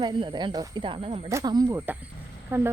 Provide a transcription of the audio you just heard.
വരുന്നത് കണ്ടോ, ഇതാണ് നമ്മുടെ റംബൂട്ടാൻ. കണ്ടോ?